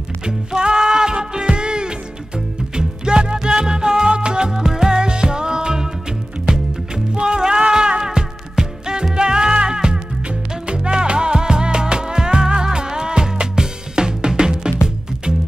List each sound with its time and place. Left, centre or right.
0.3 s music: right
7.2 s music: right
8.6 s music: centre
9.1 s music: right